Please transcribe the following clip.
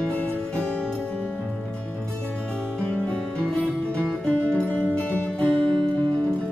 (no speech)